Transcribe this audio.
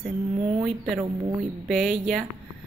Muy pero muy bella.